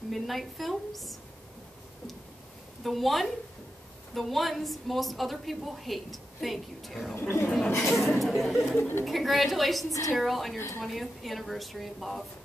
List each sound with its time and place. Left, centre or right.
0.1 s a woman's voice: centre
2.8 s a woman's voice: centre
7.2 s a woman's voice: left
7.9 s a woman's voice: centre
8.7 s a woman's voice: left
9.0 s a woman's voice: centre